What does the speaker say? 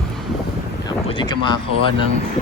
Yan, pwede ka makakuha ng